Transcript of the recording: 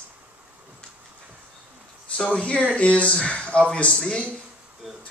So here is obviously the